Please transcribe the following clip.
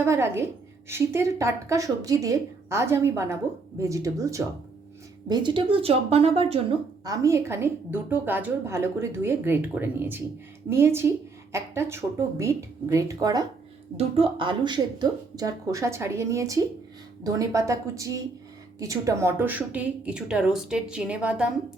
যাবার আগে শীতের টাটকা সবজি দিয়ে আজ আমি বানাবো vegetable chop. Vegetable chop বানাবার জন্য আমি এখানে দুটো গাজর ভালো করে ধুয়ে গ্রেট করে নিয়েছি। একটা ছোট বিট গ্রেট করা, দুটো আলু সেদ্ধ যার খোসা ছাড়িয়ে নিয়েছি, ধনে পাতা কুচি, কিছুটা মটরশুঁটি, কিছুটা রোস্টেড চিনেবাদাম।